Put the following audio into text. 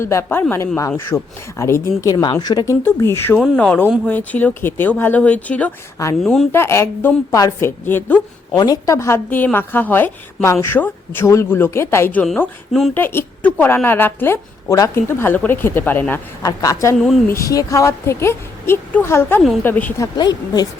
ব্যাপার, মানে মাংস। আর এদিনকের মাংসটা কিন্তু ভীষণ নরম হয়েছিল, খেতেও ভালো হয়েছিল, আর নুনটা একদম পারফেক্ট। যেহেতু অনেকটা ভাত দিয়ে মাখা হয় মাংস ঝোলগুলোকে, তাই জন্য নুনটা একটু কড়া না রাখলে ওরা কিন্তু ভালো করে খেতে পারে না। আর কাঁচা নুন মিশিয়ে খাওয়ার থেকে একটু হালকা নুনটা বেশি থাকলেই বেস্ট।